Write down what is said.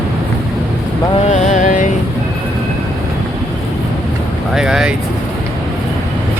Bye bye guys.